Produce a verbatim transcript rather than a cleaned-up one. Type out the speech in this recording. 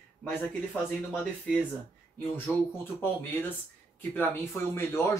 Mas aquele fazendo uma defesa em um jogo contra o Palmeiras, que para mim foi o melhor.